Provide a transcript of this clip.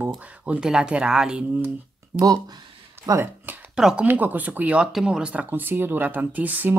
Onte laterali, boh, vabbè. Però comunque questo qui è ottimo, ve lo straconsiglio, dura tantissimo.